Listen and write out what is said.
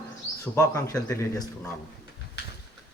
శుభాకాంక్షలు తెలియజేస్తున్నాను.